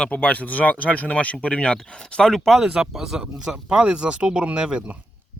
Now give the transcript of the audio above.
Побачити, жаль, що нема з чим порівняти. Ставлю палець, палець за стовбуром не видно.